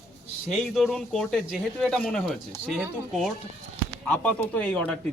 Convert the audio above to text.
সেই দরুন কোর্টে যেহেতু এটা মনে হয়েছে, সেহেতু কোর্ট আপাতত এই অর্ডারটি।